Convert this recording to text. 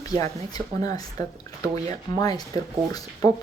П'ятницю у нас стартує майстер-курс по